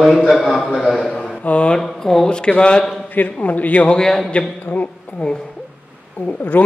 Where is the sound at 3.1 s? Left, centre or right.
Left.